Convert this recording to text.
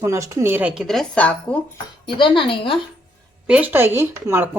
ಸ್ಪೂನಷ್ಟು ನೀರು ಹಾಕಿದರೆ ಸಾಕು. ಇದನ್ನು ನಾನೀಗ ಪೇಸ್ಟಾಗಿ ಮಾಡ್ಕೊಂಡು.